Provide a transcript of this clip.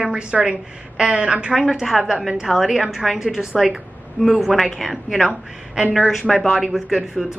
I'm restarting. And I'm trying not to have that mentality. I'm trying to just like move when I can, you know, and nourish my body with good foods.